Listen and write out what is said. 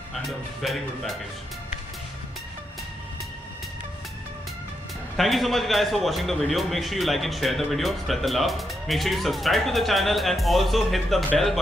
And a very good package. Thank you so much guys for watching the video. Make sure you like and share the video, spread the love. Make sure you subscribe to the channel and also hit the bell button.